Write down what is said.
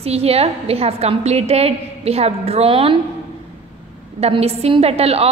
See here, we have completed, we have drawn the missing petal.